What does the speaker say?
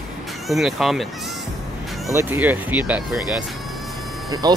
Leave in the comments. I'd like to hear feedback from you guys. And also,